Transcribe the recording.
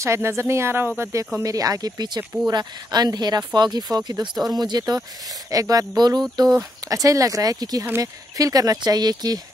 शायद नज़र नहीं आ रहा होगा। देखो मेरे आगे पीछे पूरा अंधेरा, फॉग ही फॉग ही दोस्तों। और मुझे तो एक बात बोलूँ तो अच्छा ही लग रहा है, क्योंकि हमें फील करना चाहिए कि।